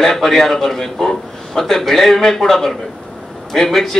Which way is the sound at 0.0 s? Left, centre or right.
Centre.